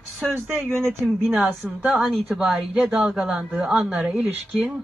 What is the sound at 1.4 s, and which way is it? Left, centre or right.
Speech, right.